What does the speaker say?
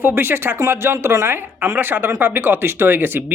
অপু বিশ্বাস ঠাকুমার যন্ত্রণায় আমরা সাধারণ পাবলিক অতিষ্ঠ হয়ে গেছি।